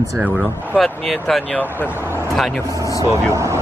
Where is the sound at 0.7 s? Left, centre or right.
Centre.